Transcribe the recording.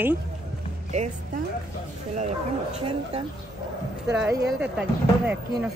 Esta se la dejo en 80. Trae el detallito de aquí, no sé.